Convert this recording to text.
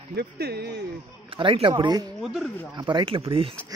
Left. ரைட்ல புடி. உதிருதுடா. அப்ப ரைட்ல புடி.